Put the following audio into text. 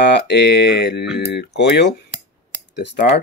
El coil de Star.